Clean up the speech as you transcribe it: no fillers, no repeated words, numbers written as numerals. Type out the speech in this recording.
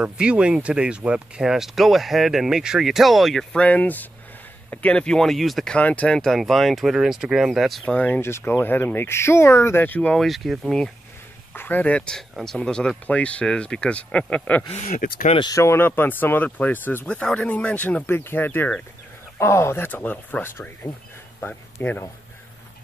Viewing today's webcast, go ahead and make sure you tell all your friends. Again, if you want to use the content on Vine, Twitter, Instagram, that's fine. Just go ahead and make sure that you always give me credit on some of those other places, because it's kind of showing up on some other places without any mention of Big Cat Derek. Oh, that's a little frustrating, but you know.